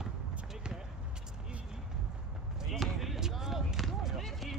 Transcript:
Take that. Easy. Easy.